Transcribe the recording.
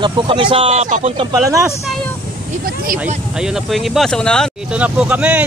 Na po kami sa papuntang Palanas. Iba't na iba't. Ayun na po yung iba sa unahan. Ito na po kami.